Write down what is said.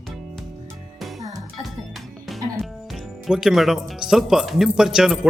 ಅದಕ್ಕೆ. Okay madam, ಸ್ವಲ್ಪ ನಿಮ್ಮ ಪರಿಚಯನ.